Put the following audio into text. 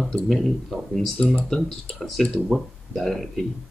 To make it our instant button to translate the word directly.